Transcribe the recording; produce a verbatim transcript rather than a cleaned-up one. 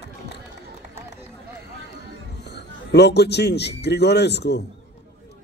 Locul cinci, Grigorescu.